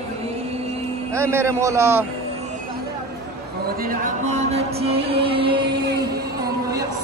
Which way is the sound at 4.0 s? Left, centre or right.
Centre.